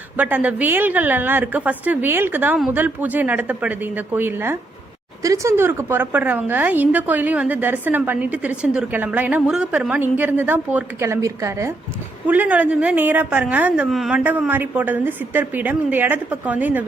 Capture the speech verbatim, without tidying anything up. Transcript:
But அந்த வேல்கள் எல்லாம் இருக்குது. ஃபஸ்ட்டு வேலுக்கு தான் முதல் பூஜை நடத்தப்படுது இந்த கோயிலில். திருச்செந்தூருக்கு புறப்படுறவங்க இந்த கோயிலையும் வந்து தரிசனம் பண்ணிட்டு திருச்செந்தூர் கிளம்பலாம். ஏன்னா முருகப்பெருமான் இங்கேருந்து தான் போருக்கு கிளம்பியிருக்காரு. உள்ளே நுழைஞ்சுமே நேராக பாருங்க, அந்த மண்டபம் மாதிரி போட்டது வந்து சித்தர் பீடம். இந்த இடது பக்கம் வந்து இந்த.